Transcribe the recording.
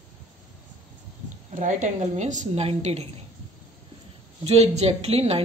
Right angle means 90 degree, जो exactly.